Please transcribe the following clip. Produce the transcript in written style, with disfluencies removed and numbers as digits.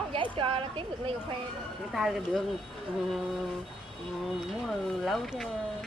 Giấy cho là kiếm được ly cà phê. Người ta được mua lâu chứ.